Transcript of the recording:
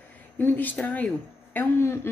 E me distraio. É um